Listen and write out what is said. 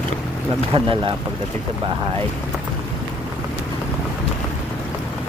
Labhan na lang pagdating sa bahay.